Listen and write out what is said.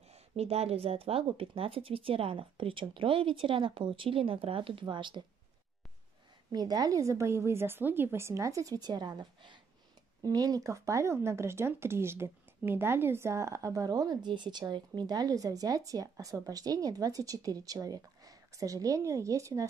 Медалью за отвагу 15 ветеранов, причем трое ветеранов получили награду дважды. Медалью за боевые заслуги 18 ветеранов. Мельников Павел награжден трижды. Медалью за оборону 10 человек, медалью за взятие освобождение 24 человека. К сожалению, есть у нас